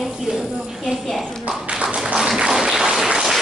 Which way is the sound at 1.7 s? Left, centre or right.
Right.